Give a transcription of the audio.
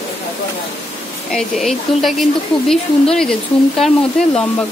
এই যে এই দুলটা কিন্তু খুবই সুন্দর, এই যে ঝুমকার মধ্যে লম্বা।